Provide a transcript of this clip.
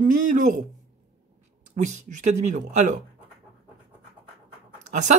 000 euros. Oui, jusqu'à 10 000 euros. Alors, ah ça,